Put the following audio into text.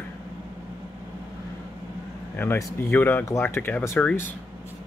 And nice Yoda Galactic Adversaries.